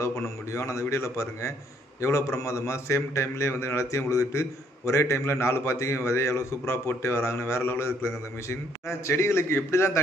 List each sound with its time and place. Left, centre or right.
0.5 s a man's voice: left